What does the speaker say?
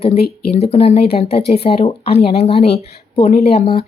ఎందుకు నాన్న ఇదంతా చేశారు అని అనగానే, పోనీలే అమ్మ.